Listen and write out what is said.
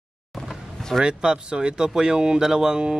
Alright Paps, so ito po yung dalawang